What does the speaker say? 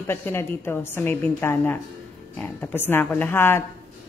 Lipat ko na dito sa may bintana. Yan, tapos na ako lahat.